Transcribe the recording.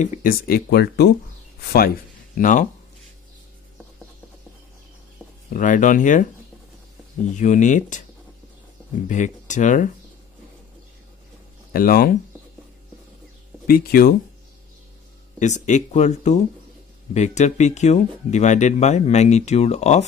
Is equal to 5. Now write down here unit vector along PQ is equal to vector PQ divided by magnitude of